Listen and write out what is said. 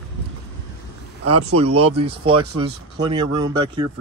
Absolutely love these flexes. Plenty of room back here for